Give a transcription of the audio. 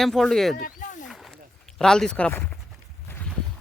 ఏం ఫోల్డ్ చేయొద్దు. రాళ్ళు తీసుకురా.